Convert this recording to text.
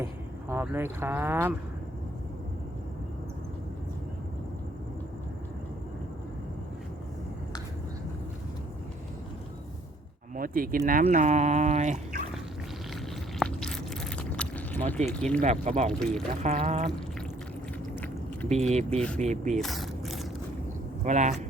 หอบเลยครับ โมจิกินน้ำหน่อย โมจิกินแบบกระบอกบีบนะครับ บีบบีบบีบบีบ เวลา